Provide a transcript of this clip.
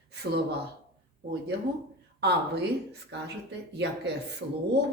Слова одягу, а ви скажете, яке слово.